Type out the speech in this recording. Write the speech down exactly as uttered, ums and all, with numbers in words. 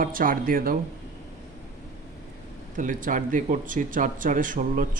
চার দিয়ে দাও। তাহলে চার দিয়ে করছি, চার চারে ষোলো।